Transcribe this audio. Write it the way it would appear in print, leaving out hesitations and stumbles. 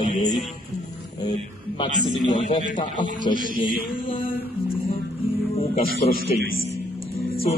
Jej Maksymilian Wechta, a wcześniej Łukasz Troszczyński.